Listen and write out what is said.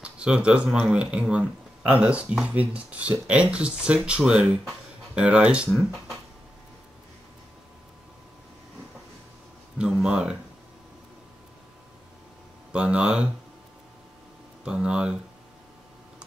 So, das machen wir irgendwann anders. Ich will endlich Sanctuary erreichen. Normal. Banal. Banal.